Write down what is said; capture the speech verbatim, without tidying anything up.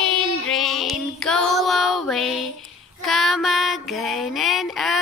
Rain, rain, go away, come again and